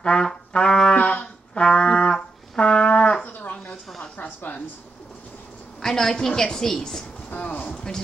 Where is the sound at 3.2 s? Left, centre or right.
Left.